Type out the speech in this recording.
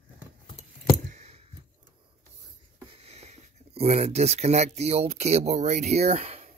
We're going to disconnect the old cable right here.